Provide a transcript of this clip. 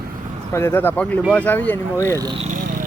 પછી થતા પગલી બસ આવી જાય ને એમાં વહી જાય.